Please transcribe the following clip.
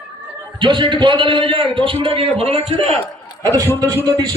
জোশে একটু করতালি হয়ে যায়। দর্শকরা কি ভালো লাগছে না? এত সুন্দর সুন্দর দৃশ্য।